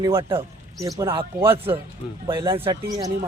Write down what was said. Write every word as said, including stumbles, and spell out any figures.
वाटप ते पण आकवाचं बैलांसाठी आणि.